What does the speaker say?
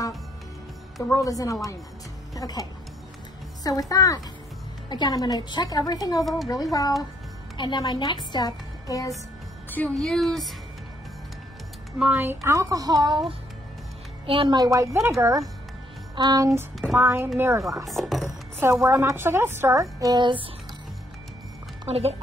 The world is in alignment. Okay, so with that, again, I'm gonna check everything over really well. And then my next step is to use my alcohol and my white vinegar and my Mirror Glass. So where I'm actually gonna start is I'm gonna get